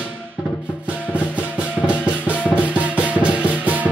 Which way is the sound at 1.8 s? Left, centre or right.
Right.